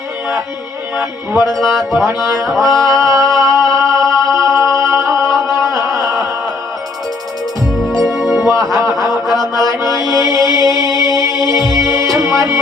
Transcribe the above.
વડના ધોણિયા વાહનો કરનારી મારી.